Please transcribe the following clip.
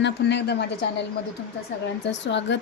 पुन्हा एकदा माझ्या चॅनलमध्ये तुमचं सगळ्यांचं स्वागत.